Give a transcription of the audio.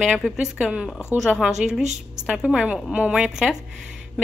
Mais un peu plus comme rouge orangé. Lui, c'est un peu mon moins préf.